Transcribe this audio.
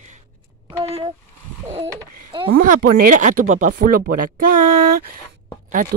Vamos a poner a tu papá Fulo por acá, a tu